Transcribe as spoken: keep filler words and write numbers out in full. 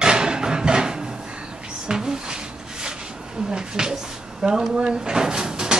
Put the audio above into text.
Like so. Come back to this round one.